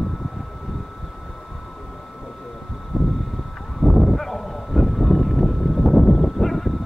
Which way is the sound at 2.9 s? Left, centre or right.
Right.